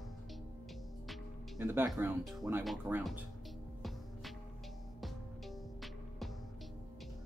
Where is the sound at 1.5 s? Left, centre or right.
Centre.